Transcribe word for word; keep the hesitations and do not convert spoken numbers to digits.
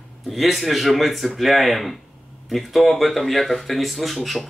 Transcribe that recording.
Если же мы цепляем, никто об этом я как-то не слышал, чтобы